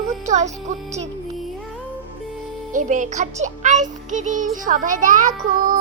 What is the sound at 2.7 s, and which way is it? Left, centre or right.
A child's voice, right.